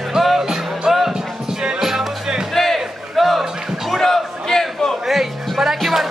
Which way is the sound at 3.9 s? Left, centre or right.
Centre.